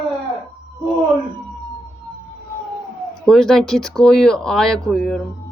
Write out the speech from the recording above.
Gol. O yüzden Kitko'yu A'ya koyuyorum.